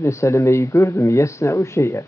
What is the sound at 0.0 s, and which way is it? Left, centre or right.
Speech, left.